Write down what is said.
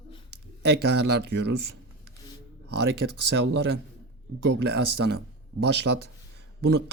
Ek ayarlar diyoruz. Hareket kısa yolları, Google Asistan'ı başlat. Bunu